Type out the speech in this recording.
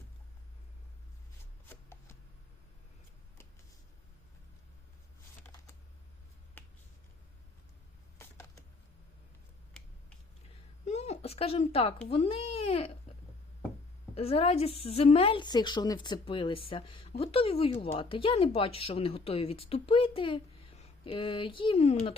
Ну, скажімо так, вони заради земель цих, що вони вцепилися, готові воювати. Я не бачу, що вони готові відступити. Їм на